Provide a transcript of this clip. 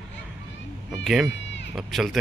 अब गेम, अब चलते।